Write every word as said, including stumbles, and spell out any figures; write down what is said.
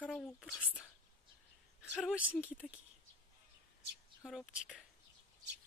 Караул просто. Хорошенький такий. Горобчик.